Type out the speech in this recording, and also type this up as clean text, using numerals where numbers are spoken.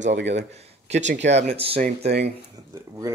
All together. Kitchen cabinets, same thing. We're going